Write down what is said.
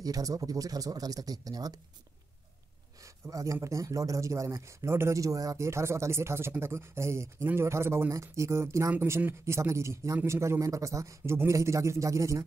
ये 1844 से 1848 तक थे। धन्यवाद। अब आगे हम पढ़ते हैं लॉर्ड डलहौजी के बारे में। लॉर्ड डलहौजी जो है आपके 1848 से 1856 तक रहे। ये इन्होंने जो है 1852 में एक इनाम कमीशन की स्थापना की थी। इनाम कमीशन का जो मेन पर्पस था, जो भूमि रहित जागीरें थी ना,